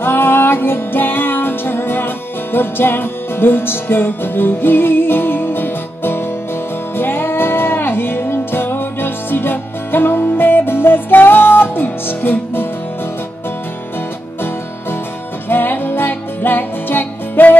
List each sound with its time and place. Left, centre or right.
0.0 s music: left
15.4 s music: left